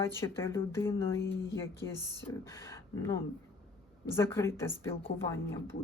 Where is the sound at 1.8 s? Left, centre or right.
Left.